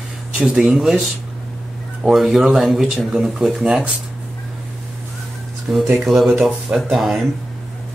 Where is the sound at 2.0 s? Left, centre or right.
Centre.